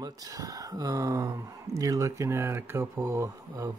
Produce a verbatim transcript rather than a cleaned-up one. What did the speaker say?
Um, you're looking at a couple of